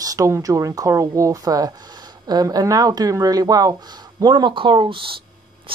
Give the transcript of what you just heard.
Stung during coral warfare, and now doing really well. One of my corals